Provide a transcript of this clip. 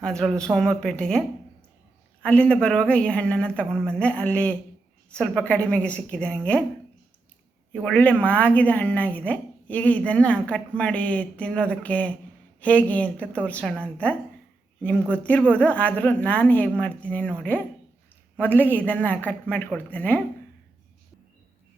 ಅದರಲ್ಲೂ ಸೋಮವಾರಪೇಟೆಗೆ. ಅಲ್ಲಿಂದ ಬರುವಾಗ ಈ ಹಣ್ಣನ್ನು ತಗೊಂಡು ಬಂದೆ. ಅಲ್ಲಿ ಸ್ವಲ್ಪ ಕಡಿಮೆಗೆ ಸಿಕ್ಕಿದೆ ನನಗೆ. ಈಗ ಒಳ್ಳೆ ಮಾಗಿದ ಹಣ್ಣಾಗಿದೆ. ಈಗ ಇದನ್ನು ಕಟ್ ಮಾಡಿ ತಿನ್ನೋದಕ್ಕೆ ಹೇಗೆ ಅಂತ ತೋರಿಸೋಣ ಅಂತ. ನಿಮ್ಗೆ ಗೊತ್ತಿರ್ಬೋದು, ಆದರೂ ನಾನು ಹೇಗೆ ಮಾಡ್ತೀನಿ ನೋಡಿ. ಮೊದಲಿಗೆ ಇದನ್ನು ಕಟ್ ಮಾಡಿಕೊಳ್ತೇನೆ.